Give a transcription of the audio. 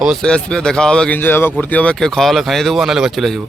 অবশ্যই আসবে, দেখা হবে, এনজয় হবে, ফুর্তি হবে। কেউ খাওয়ালে খাইয়ে দেবো, নাহলে ঘর চলে যাবো।